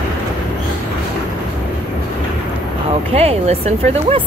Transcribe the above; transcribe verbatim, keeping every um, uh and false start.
Okay, listen for the whistle.